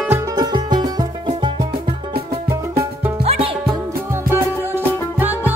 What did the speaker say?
ওরে বন্ধু আমার রসিক।